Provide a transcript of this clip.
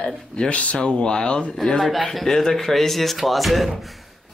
You're so wild. You're the craziest closet.